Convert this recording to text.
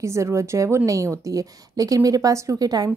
की ज़रूरत जो है वो नहीं होती है। लेकिन मेरे पास क्योंकि टाइम